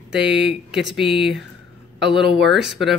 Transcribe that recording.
They get to be a little worse, but